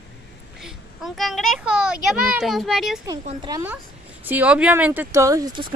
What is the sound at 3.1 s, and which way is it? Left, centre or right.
Speech, centre.